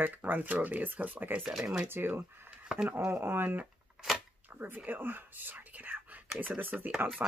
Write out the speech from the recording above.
Quick run through of these because, like I said, I might do an all-on review. It's hard to get out. Okay, so this is the outside.